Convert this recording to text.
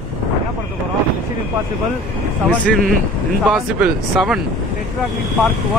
என்ன படத்துக்கு போகிறோம்? Mission Impossible. Mission Impossible 7. Dead Reckoning Part 1.